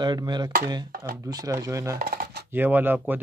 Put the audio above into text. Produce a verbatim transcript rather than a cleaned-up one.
Side में रखते हैं। अब दूसरा जो है ना ये वाला आपको।